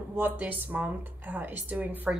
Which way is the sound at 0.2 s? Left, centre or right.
Right.